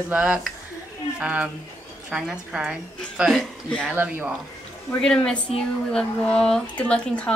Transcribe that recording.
Good luck. Trying not to cry, but yeah, I love you all. We're gonna miss you. We love you all. Good luck in college.